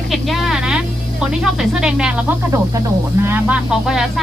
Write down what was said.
เคนยานะ คนที่ชอบใส่เสื้อแดงๆแล้วก็กระโดดกระโดดนะ บ้านเขาก็จะสร้าง